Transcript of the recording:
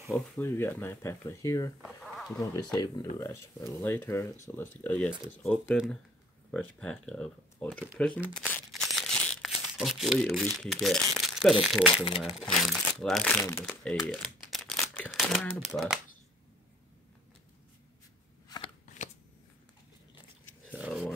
Hopefully we got 9 packs right here. We're going to be saving the rest for later. So let's go get this open. First pack of Ultra Prism. Hopefully we can get better pulls than last time. Last time was a kind of bust. So